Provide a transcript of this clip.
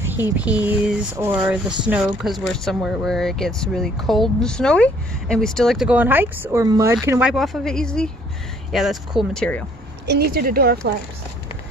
He pees or the snow, because we're somewhere where it gets really cold and snowy and we still like to go on hikes, or mud can wipe off of it easily. Yeah, that's cool material. And these are the door flaps.